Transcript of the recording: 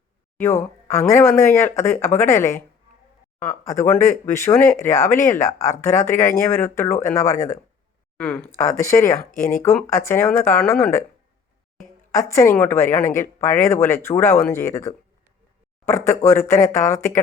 അയ്യോ, അങ്ങനെ വന്നു കഴിഞ്ഞാൽ അത് അപകടമല്ലേ? ആ, അതുകൊണ്ട് വിഷുവിന് രാവിലെയല്ല, അർദ്ധരാത്രി കഴിഞ്ഞേ വരത്തുള്ളൂ എന്നാ പറഞ്ഞത്. അത് ശരിയാ. എനിക്കും അച്ഛനെ ഒന്ന് കാണണമെന്നുണ്ട്. അച്ഛൻ ഇങ്ങോട്ട് വരികയാണെങ്കിൽ പഴയതുപോലെ ചൂടാവൊന്നും ചെയ്യരുത്. അപ്പുറത്ത് ഒരുത്തനെ തളർത്തി.